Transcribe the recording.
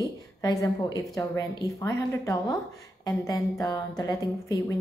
For example, if your rent is $500 and then the letting fee will